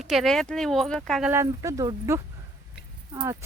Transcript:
ಕೆರೆಯಲ್ಲಿ ಹೋಗೋಕ್ಕಾಗಲ್ಲ ಅಂದ್ಬಿಟ್ಟು ದೊಡ್ಡ.